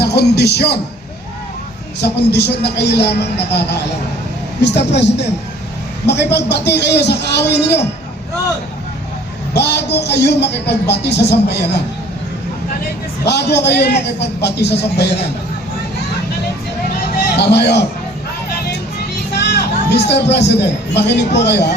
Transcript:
Sa kondisyon na kayo lamang nakakaalam. Mr. President, makipagbati kayo sa kaaway ninyo bago kayo makipagbati sa sambayanan. Bago kayo makipagbati sa sambayanan. Tama yun. Mr. President, makinig po kayo ha.